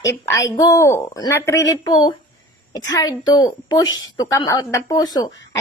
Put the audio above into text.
If I go not really poo, it's hard to push to come out the poo. So